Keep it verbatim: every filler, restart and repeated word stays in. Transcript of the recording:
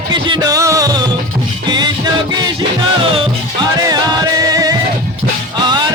Krishna Krishna Krishna Hare Hare.